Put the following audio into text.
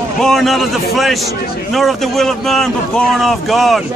Born not of the flesh, nor of the will of man, but born of God.